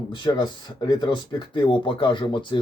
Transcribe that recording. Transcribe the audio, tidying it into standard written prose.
Ще раз ретроспективу покажемо цих.